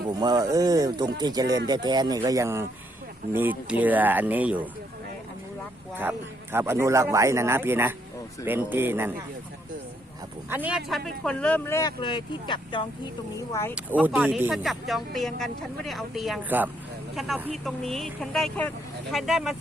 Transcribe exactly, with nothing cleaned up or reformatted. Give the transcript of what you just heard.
ผมว่าเออตรงที่เจริญแท้ๆนี่ก็ยังมีเรืออันนี้อยู่ อนุรักษ์ไว้ ครับ ครับอนุรักษ์ไว้นะนะพี่นะ เป็นที่นั่น ครับผม อันเนี้ยฉันเป็นคนเริ่มแรกเลยที่จับจองที่ตรงนี้ไว้ โอ้ เมื่อก่อนนี้ ดีดี เขาจับจองเตียงกันฉันไม่ได้เอาเตียง ครับ ฉันเอาที่ตรงนี้ฉันได้แค่ฉันได้มา